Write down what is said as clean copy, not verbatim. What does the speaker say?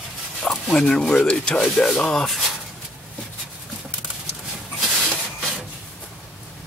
I'm wondering where they tied that off.